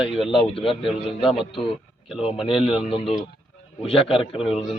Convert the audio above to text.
ಇವೆಲ್ಲ ಉದ್ಘಾಟನೆ ಇರೋದ್ರಿಂದ ಮತ್ತು ಕೆಲವು ಮನೆಯಲ್ಲಿ ಒಂದೊಂದು ಪೂಜಾ ಕಾರ್ಯಕ್ರಮ ಇರೋದ್ರಿಂದ.